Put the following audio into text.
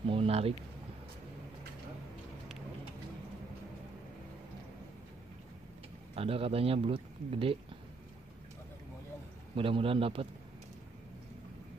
Mau narik. Ada katanya belut gede. Mudah-mudahan dapat.